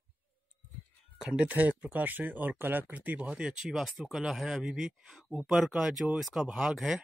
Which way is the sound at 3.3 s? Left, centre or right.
Centre.